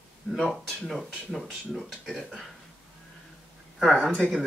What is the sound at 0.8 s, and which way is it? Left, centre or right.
Speech, centre.